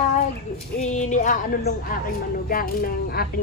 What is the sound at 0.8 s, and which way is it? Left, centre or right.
Speech, centre.